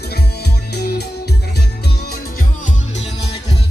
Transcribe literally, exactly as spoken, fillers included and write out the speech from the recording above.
ក្រនក្រវិតកូនចលងាយធ្វើ។